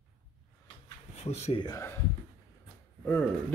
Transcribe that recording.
Får se.